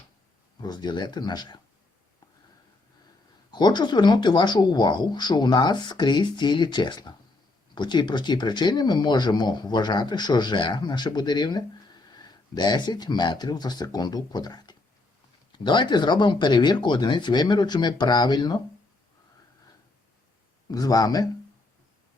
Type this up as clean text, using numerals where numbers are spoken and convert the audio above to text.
Розділити на G. Хочу звернути вашу увагу, що у нас скрізь цілі числа. По цій простій причині ми можемо вважати, що G наше буде рівне 10 метрів за секунду в квадраті. Давайте зробимо перевірку одиниць виміру, чи ми правильно з вами.